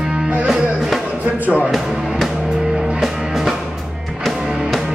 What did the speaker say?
Hey, look at that, it's a tip jar.